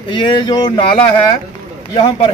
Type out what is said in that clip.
ये जो नाला है यहाँ पर।